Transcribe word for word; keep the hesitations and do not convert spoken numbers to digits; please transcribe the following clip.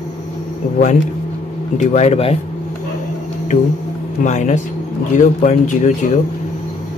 One divide by two minus zero point zero zero.